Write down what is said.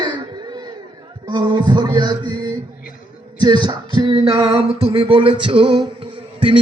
ও ফরিয়াদি, যে সাক্ষীর নাম তুমি বলেছ তিনি।